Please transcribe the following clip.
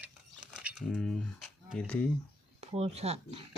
ఇది? పూస.